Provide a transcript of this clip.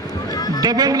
Deben.